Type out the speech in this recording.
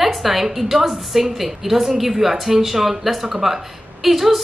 Next time, he does the same thing. He doesn't give you attention. Let's talk about it. Just